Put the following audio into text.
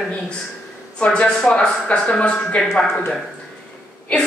Weeks for just for us customers to get back to them. If